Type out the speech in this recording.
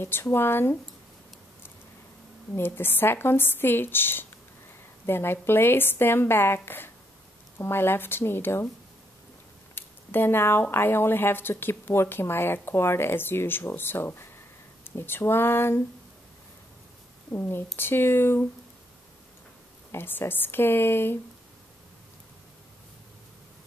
Knit one, knit the second stitch, then I place them back on my left needle. Then now I only have to keep working my I-cord as usual. So knit one, knit two, SSK.